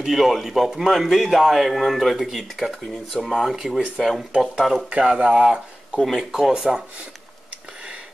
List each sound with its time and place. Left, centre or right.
0.0 s speech: centre
4.8 s speech: right
6.0 s speech: centre
6.5 s speech: centre